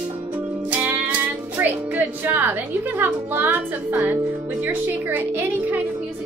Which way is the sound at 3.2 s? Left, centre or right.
Right.